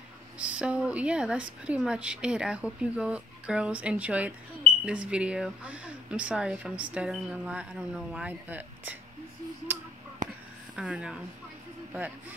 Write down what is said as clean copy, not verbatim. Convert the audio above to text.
So yeah, that's pretty much it. I hope you girls enjoyed this video. I'm sorry if I'm stuttering a lot. I don't know why, but I don't know. But